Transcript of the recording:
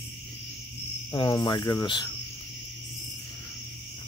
Oh my goodness.